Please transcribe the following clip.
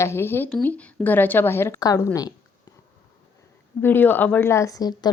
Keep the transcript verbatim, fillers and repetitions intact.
आहे हे तुम्ही घराच्या बाहेर काढू नये. व्हिडिओ आवडला असेल तर.